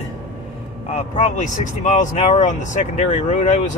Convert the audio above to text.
Probably 60 miles an hour on the secondary road I was